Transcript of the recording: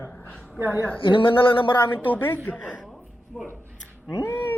Yeah. Inuman na lang ng maraming tubig.